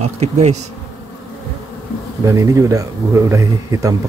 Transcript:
Aktif guys. Dan ini juga udah hitam.